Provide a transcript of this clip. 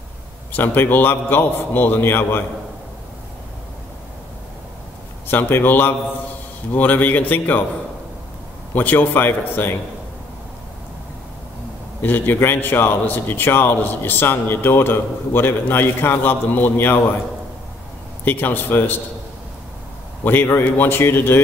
Some people love golf more than Yahweh. Some people love whatever you can think of. What's your favourite thing? Is it your grandchild? Is it your child? Is it your son, your daughter, whatever? No, you can't love them more than Yahweh. He comes first. Whatever He wants you to do,